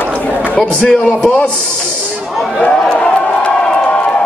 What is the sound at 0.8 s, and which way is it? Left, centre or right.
Speech, left.